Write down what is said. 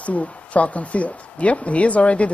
To track and field. Yep, he is already.